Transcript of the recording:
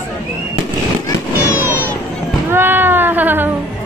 Wow!